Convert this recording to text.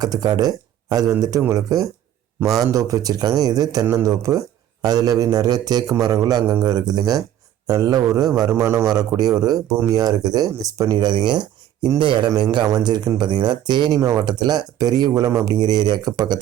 பக்கத்து காடு அது வந்துட்டு உங்களுக்கு மாந்தோப்பு வச்சுருக்காங்க. இது தென்னந்தோப்பு. அதில் நிறைய தேக்கு மரங்களும் அங்கங்கே இருக்குதுங்க. நல்ல ஒரு வருமானம் வரக்கூடிய ஒரு பூமியாக இருக்குது. மிஸ் பண்ணிடாதீங்க. இந்த இடம் எங்கே அமைஞ்சிருக்குன்னு பார்த்தீங்கன்னா தேனி மாவட்டத்தில் பெரியகுளம் அப்படிங்கிற ஏரியாவுக்கு பக்கத்தில்.